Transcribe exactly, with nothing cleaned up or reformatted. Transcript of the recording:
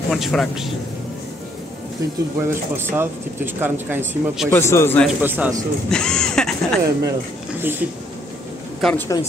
Pontos fracos. Tem tudo bué espaçado, tipo, tens carnes cá em cima, peixe lá em Espaçoso, não é? baixo, Espaçado. Espaçoso. É merda. Tens tipo carnes cá em